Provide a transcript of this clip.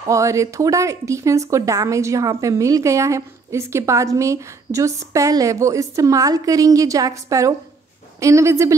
और थोड़ा डिफेंस को डैमेज यहाँ पे मिल गया है। इसके बाद में जो स्पेल है वो इस्तेमाल करेंगे Jack sparrow. Invisible.